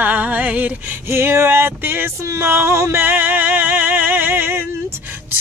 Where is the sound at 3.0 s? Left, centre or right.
Right.